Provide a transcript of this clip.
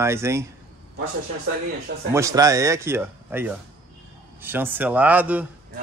Hein? Mostra a chancelinha, chancelinha. Vou mostrar, é aqui, ó. Aí, ó. Chancelado.